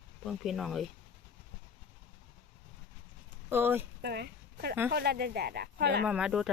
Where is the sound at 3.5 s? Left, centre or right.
Centre.